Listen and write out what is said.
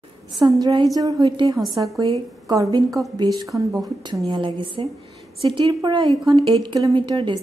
ছানৰাইজৰ সৈতে সঁচাকৈয়ে কৰ্বিনকফ বিচখন বহুত ধুনীয়া লাগিছে। চিটিৰ পৰা এইখন 8 কিলোমিটাৰ।